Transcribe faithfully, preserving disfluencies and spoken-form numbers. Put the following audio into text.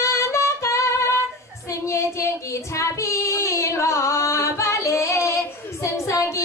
那个སེམས ཉེ ཅན གྱི ཆ པི ལོ པ ལེ སེམས བཟང གི།